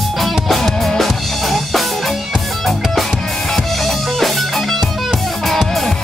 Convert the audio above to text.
(no speech)